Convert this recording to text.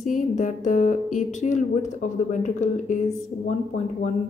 See that the atrial width of the ventricle is 1.1